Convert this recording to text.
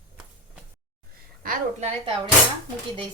આ રોટલાને તાવડીમાં મૂકી દઈશું.